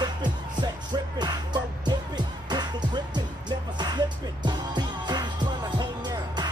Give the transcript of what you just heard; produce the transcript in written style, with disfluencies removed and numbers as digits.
Set tripping, fur dipping, pistol gripping, never slipping. B2's trying to hang out.